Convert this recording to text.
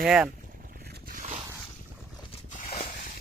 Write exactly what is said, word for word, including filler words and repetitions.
হ্যাঁ।